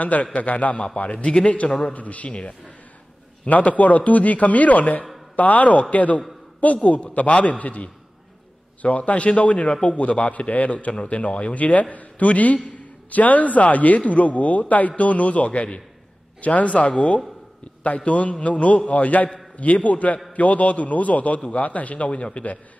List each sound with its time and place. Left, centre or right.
0.0 s a man's voice: left